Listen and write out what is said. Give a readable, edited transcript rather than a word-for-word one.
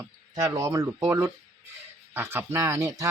ถ้าล้อมันหลุดเพราะว่ารถ ขับหน้าเนี่ยถ้า